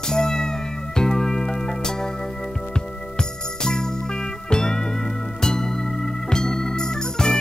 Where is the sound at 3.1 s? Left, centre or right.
Left.